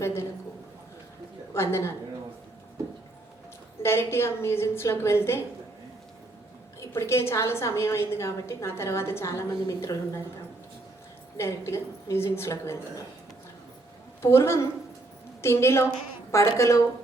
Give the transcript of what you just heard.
పెద్దలకు వందనాలు. డైరెక్ట్గా మ్యూజియంస్లోకి వెళ్తే ఇప్పటికే చాలా సమయం అయింది కాబట్టి, నా తర్వాత చాలామంది మిత్రులు ఉన్నారు కాబట్టి డైరెక్ట్గా మ్యూజియంస్లోకి వెళ్తున్నాను. పూర్వం తిండిలో, పడకలో.